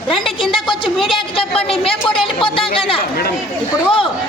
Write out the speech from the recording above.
రండి, కిందకు వచ్చి మీడియాకి చెప్పండి, మేము కూడా వెళ్ళిపోతాం కదా. ఇప్పుడు.